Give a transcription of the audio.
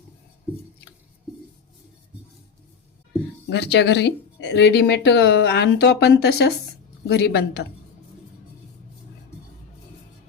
घरच्या घरी रेडीमेड आणतो आपण, तशाच घरी बनतात.